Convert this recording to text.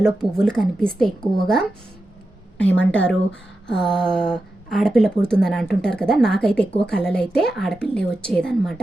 పువ్వులు కనిపిస్తే ఎక్కువగా ఏమంటారు, ఆడపిల్ల పుడుతుందని అంటుంటారు కదా. నాకైతే ఎక్కువ కళలు అయితే ఆడపిల్లే వచ్చేదన్నమాట.